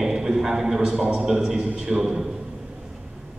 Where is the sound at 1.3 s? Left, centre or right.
Centre.